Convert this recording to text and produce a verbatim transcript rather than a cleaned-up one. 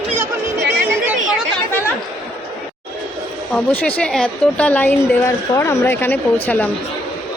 অবশেষে এতটা লাইন দেওয়ার পর আমরা এখানে পৌঁছালাম।